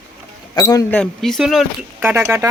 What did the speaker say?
এখন পিছনেও কাটা কাটা।